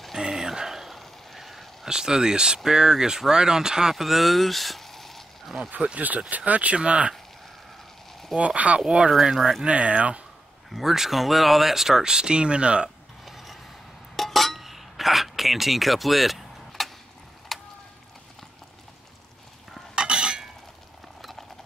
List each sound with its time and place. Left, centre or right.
0.2 s a sound: centre
1.9 s speech: centre
3.9 s speech: centre
5.7 s speech: right
8.4 s speech: right
9.2 s speech: centre
9.7 s speech: right
10.7 s speech: centre; by 12.9 s right
13.2 s a sound: centre
14.1 s cutlery: centre
17.5 s a sound: centre
20.0 s stir: centre
21.2 s clip-clop: centre